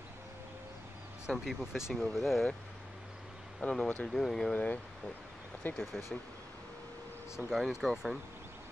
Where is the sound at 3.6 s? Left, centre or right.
Centre.